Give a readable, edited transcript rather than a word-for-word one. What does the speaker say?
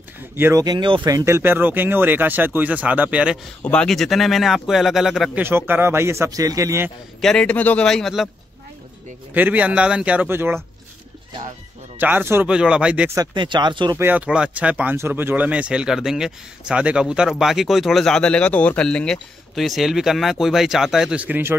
ये रोकेंगे और फेंटल पेयर रोकेंगे और एक आध शायद कोई सा सादा पेयर है। और बाकी जितने मैंने आपको अलग अलग रख के शौक करा भाई, ये सब सेल के लिए हैं। क्या रेट में दोगे भाई, मतलब फिर भी अंदाजन क्या रुपये जोड़ा? 400 रुपये जोड़ा भाई, देख सकते हैं 400 रुपये या थोड़ा अच्छा है 500 रुपये जोड़े में सेल कर देंगे सादे कबूतर। बाकी कोई थोड़ा ज़्यादा लेगा तो और कर लेंगे। तो ये सेल भी करना है, कोई भाई चाहता है तो स्क्रीनशॉट।